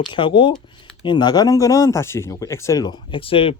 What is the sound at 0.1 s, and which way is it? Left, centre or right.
Speech, centre.